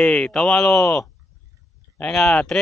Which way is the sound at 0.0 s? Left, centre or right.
Centre.